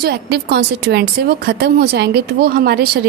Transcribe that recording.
जो active constituents है वो ख़त्म हो जाएंगे तो वो हमारे शरीर।